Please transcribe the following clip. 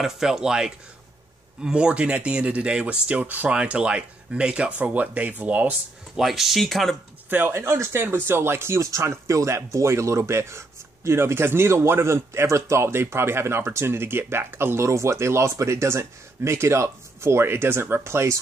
Of felt like Morgan at the end of the day was still trying to like make up for what they've lost. Like she kind of felt, and understandably so, like he was trying to fill that void a little bit, you know, because neither one of them ever thought they'd probably have an opportunity to get back a little of what they lost, but it doesn't make it up for it. It doesn't replace.